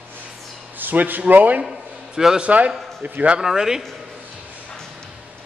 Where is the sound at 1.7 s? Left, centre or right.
Centre.